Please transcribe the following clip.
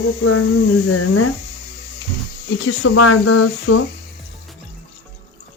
Tavuklarının üzerine 2 su bardağı su,